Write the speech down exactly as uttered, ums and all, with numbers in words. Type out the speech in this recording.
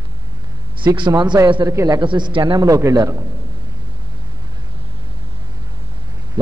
Six months అయ్యేసరికి Lachesis ten ఎంలోకి వెళ్ళారు.